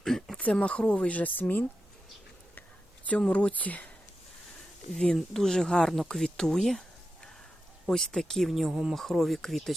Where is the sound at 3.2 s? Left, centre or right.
Centre.